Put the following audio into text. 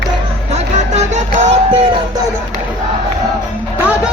തക തക താത്തിരം തക. തക.